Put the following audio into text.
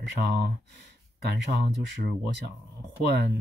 赶上就是我想换。